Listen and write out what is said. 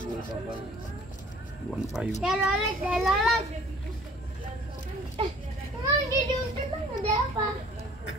Buan payu. Dia lolos, dia lolos. Emang di ujung ada apa?